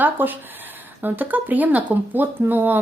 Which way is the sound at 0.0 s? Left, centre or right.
Right.